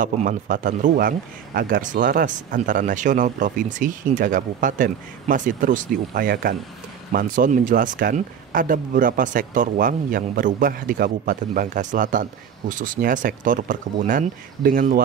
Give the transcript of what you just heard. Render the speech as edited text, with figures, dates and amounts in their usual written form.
Pemanfaatan ruang agar selaras antara nasional, provinsi hingga kabupaten masih terus diupayakan. Manson menjelaskan ada beberapa sektor ruang yang berubah di Kabupaten Bangka Selatan, khususnya sektor perkebunan dengan luas.